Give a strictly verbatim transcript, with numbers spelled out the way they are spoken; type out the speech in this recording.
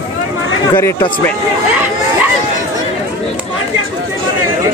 गरे टचम्यान।